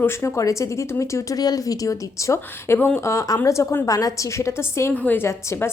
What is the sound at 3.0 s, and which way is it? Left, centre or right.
A woman's voice, left.